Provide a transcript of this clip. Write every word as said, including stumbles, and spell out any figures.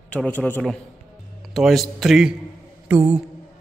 चलो चलो चलो। तो guys three to.